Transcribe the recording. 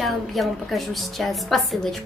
Я вам покажу сейчас посылочку.